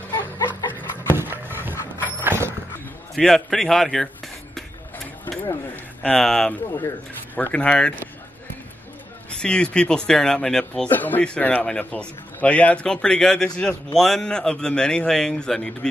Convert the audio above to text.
So yeah, it's pretty hot here. Working hard. See these people staring at my nipples. Don't be staring at my nipples. But yeah, it's going pretty good. This is just one of the many things that need to be